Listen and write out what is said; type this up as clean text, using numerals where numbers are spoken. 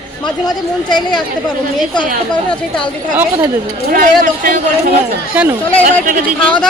মাঝে মাঝে মন চাইলেই আসতে পারবো, মেয়ে তো আসতে পারবে না, সেই তালদি থাকে। কোথায় দেবো? এরা দর্শন করে নিয়েছে। কেন? চলো এবার একটু কিছু খাওয়া দাওয়া।